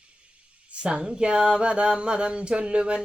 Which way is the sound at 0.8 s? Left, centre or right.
Centre.